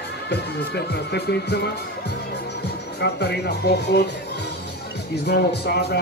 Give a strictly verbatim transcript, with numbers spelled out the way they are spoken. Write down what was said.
Trci za step na stepenicama. Katarina Pohlod iz Novog Sada.